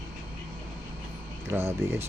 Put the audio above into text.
Grabe guys.